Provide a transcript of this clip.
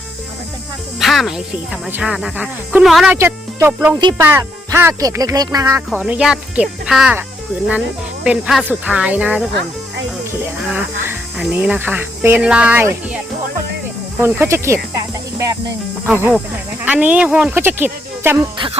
เอาเป็นผ้าคลุม ผ้าไหมสีธรรมชาตินะคะ คุณหมอเราจะจบลงที่ผ้าเกล็ดเล็ก ๆนะคะ ขออนุญาตเก็บผ้าผืนนั้นเป็นผ้าสุดท้ายนะคะทุกคนโอเคนะคะอันนี้นะคะ เป็นลาย เกียรติโคนโคจกิจ คนโคจกิจ แต่อีกแบบหนึ่ง โอ้โห เป็นไหนไหมคะ อันนี้โฮนโคจกิจจำ